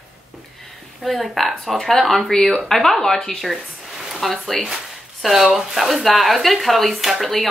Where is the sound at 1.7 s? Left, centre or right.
Centre.